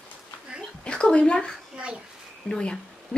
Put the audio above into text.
איך קוראים לך? נויה. נויה.